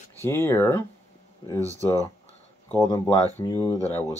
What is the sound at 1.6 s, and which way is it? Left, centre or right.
Speech, centre.